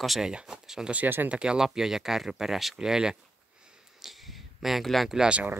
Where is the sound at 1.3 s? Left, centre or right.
Centre.